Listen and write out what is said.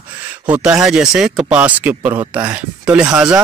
होता है जैसे कपास के ऊपर होता है। तो लिहाजा।